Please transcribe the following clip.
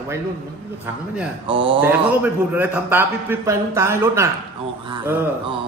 วัยรุ่นมันขังไหมเนี่ย อ๋อ แต่เขาก็ไม่พูดอะไรทำตาปิ๊บๆไปหลวงตาให้รถน่ะ อ๋อฮะ เออ อ๋อ